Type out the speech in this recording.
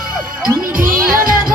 তুমি দিও না।